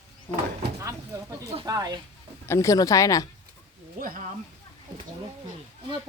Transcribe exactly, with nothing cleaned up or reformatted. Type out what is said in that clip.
หามเครื่องไปที่ใต้ อันเครื่องรถไถน่ะ โอ้ยหามโอ้โหลูกพี่ เมื่อ